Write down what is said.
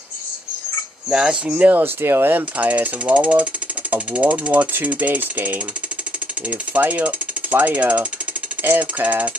Now, as you know, Steel Empire is a World War II base game. You fly your aircraft.